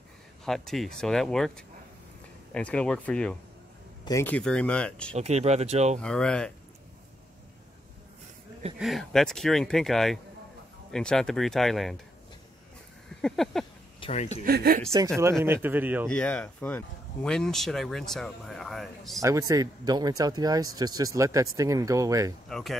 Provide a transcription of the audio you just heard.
Hot tea. So that worked, and it's gonna work for you. Thank you very much. Okay, Brother Joe. All right. That's curing pink eye in Chanthaburi, Thailand. Trying to. Thanks for letting me make the video. Yeah, fun. When should I rinse out my eyes? I would say don't rinse out the eyes. Just let that stinging go away. Okay.